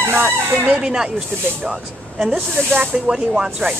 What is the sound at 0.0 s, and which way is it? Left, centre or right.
Speech, right.